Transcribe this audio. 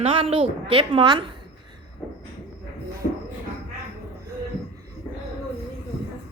นอนลูกเก็บหมอน